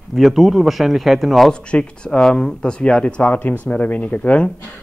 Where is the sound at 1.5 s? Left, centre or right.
Centre.